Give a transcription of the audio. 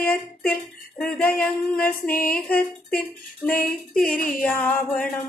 ഹൃദയങ്ങൾ സ്നേഹത്തിൻ നെയ്ത്തിരിയാവണം.